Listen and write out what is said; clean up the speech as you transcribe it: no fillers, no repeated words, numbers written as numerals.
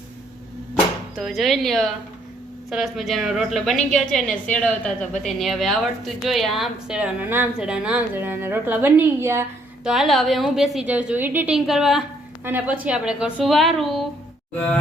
તો જોઈ લ્યો, સરસ મજાનો રોટલો બની ગયો છે અને શેડવતા તો બધાને હવે આવડતું જ જોઈએ. આમ શેડાનો નામ શેડાનો આમ શેડાના રોટલા બની ગયા. તો હાલો, હવે હું બેસી જાઉં છું એડિટિંગ કરવા અને પછી આપણે કરશું વારું.